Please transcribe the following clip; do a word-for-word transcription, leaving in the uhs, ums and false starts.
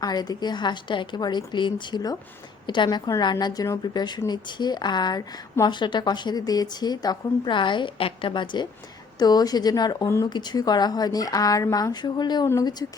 আর এদিকে হাঁসটা একেবারে ক্লিন ছিল। এটা আমি এখন রান্নার জন্য প্রিপারেশন নিচ্ছি। আর মশলাটা কষাতে দিয়েছি, তখন প্রায় একটা বাজে, তো সেজন্য আর অন্য কিছুই করা হয়নি। আর মাংস হলে অন্য কিছু।